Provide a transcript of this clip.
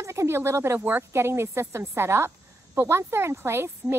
It can be a little bit of work getting these systems set up, but once they're in place,